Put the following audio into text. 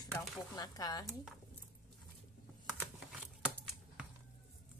Tirar um pouco na carne.